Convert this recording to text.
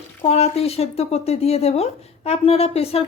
কড়াতেই সেদ্ধ করতে দিয়ে দেব। আপনারা প্রেসার